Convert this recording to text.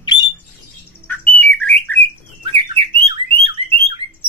(no speech)